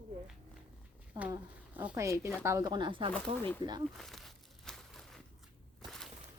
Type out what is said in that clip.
Ah, okay, tinatawag ako ng asawa ko. Wait lang.